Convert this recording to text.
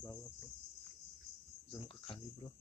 Bawah bro. Zoom ke kali bro.